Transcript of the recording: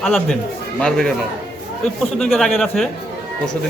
Aladdin. মারবে কেন? ওই পরশু দিনকে আগের আছে। পরশুদিন।